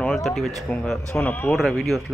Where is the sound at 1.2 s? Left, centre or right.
Left.